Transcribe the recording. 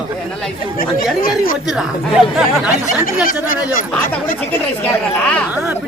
நல்லா அது இறங்கி இறங்கி வந்துடுறா. நாளைக்கு சந்தி கட்சா தான் வேலையாகும். ஆத்தா கூட சிக்கன் ரைஸ் கேக்குறாளா? ஆ.